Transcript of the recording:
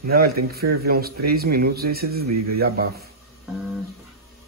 Não, ele tem que ferver uns 3 minutos e aí você desliga e abafa. Ah, tá.